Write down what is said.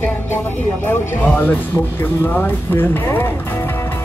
I like smoking lightning.